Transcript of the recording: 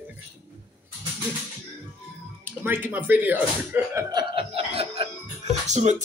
I'm making my video. Something.